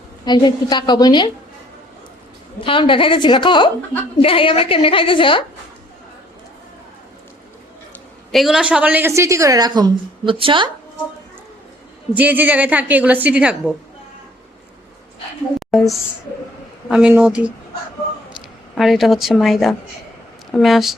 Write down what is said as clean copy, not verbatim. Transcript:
একটু তাকাবো নে, খাওয়ানটা খাইতেছিল, খাও দেখাই আমরা কেমনে খাইতেছ। এগুলো সবার লেগে স্মৃতি করে রাখুম, বুঝছ? যে যে জায়গায় থাকে এগুলো স্মৃতি থাকবো। আমি নদী, আর এটা হচ্ছে মাইদা। আমি।